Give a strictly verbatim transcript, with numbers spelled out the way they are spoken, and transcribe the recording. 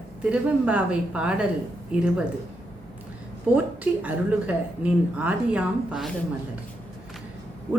திருவெம்பாவை பாடல் இருபது. போற்றி அருளுக நின் ஆதியாம் பாதமலர்.